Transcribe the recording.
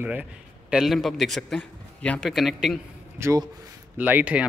रहा है। Tail lamp आप देख सकते हैं, यहाँ पे कनेक्टिंग जो लाइट है यहाँ।